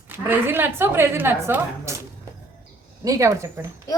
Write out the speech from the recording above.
Brazil nuts, Brazil nuts. నీకెవరు చెప్పాడు?